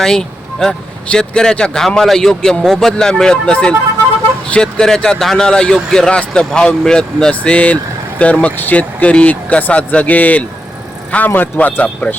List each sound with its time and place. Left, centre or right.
0.0 s speech: centre